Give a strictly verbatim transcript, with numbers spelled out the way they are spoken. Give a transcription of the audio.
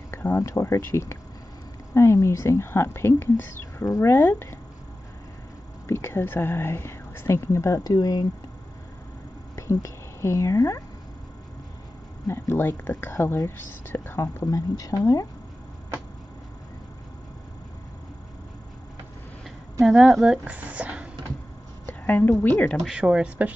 Contour her cheek. I am using hot pink instead of red because I was thinking about doing pink hair. And I like the colors to complement each other. Now that looks kind of weird, I'm sure, especially